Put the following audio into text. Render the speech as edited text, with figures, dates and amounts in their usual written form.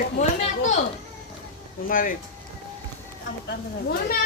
মহিমা তো। তোমারে। মহিমা।